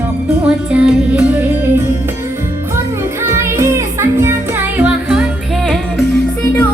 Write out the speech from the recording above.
อกหัวใจ คนไข้สัญญาใจว่าฮักแท้สิดู